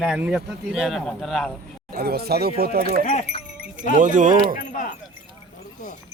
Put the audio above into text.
అది వస్తుందో పోతుందో మోజు.